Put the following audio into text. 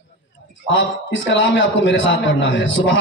आप इस कलाम में आपको मेरे साथ पढ़ना है। सुबह।